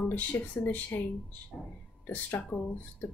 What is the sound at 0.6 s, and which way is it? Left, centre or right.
Speech, left.